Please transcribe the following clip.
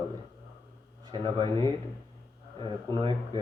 হবে। সেনাবাহিনীর কোনো এক।